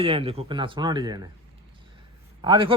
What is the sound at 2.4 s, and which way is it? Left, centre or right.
Speech, centre.